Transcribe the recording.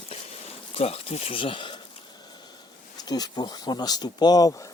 Так, тут вже хтось понаступав.